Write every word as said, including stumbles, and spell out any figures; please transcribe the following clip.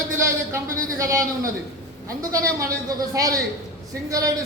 ఇది కంపెనీది కదా అని ఉన్నది. అందుకనే మనం ఇంకొకసారి సింగరేణి.